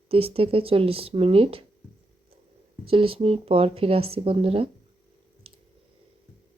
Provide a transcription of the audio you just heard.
30 থেকে 40 minute. 40 minute পর ফিরে আসছি বন্ধুরা।